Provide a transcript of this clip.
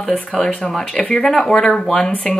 This color so much. If you're gonna order one single